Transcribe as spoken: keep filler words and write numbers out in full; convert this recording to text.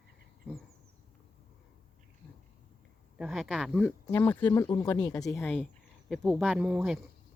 อืม เดี๋ยวให้อากาศมันยามมื้อคืนมันอุ่นกว่านี้ก็สิให้ ไปปลูกบ้านหมู่ให้